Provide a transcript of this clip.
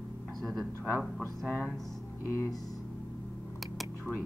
So the 12% is 3.